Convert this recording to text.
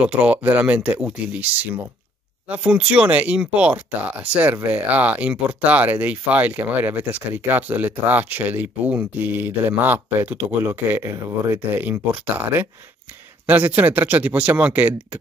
Lo trovo veramente utilissimo. La funzione importa serve a importare dei file che magari avete scaricato, delle tracce, dei punti, delle mappe, tutto quello che vorrete importare. Nella sezione tracciati possiamo anche